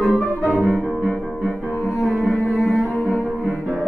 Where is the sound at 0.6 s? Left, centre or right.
Left.